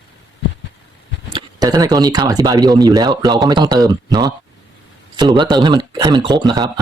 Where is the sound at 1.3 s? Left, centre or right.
Centre.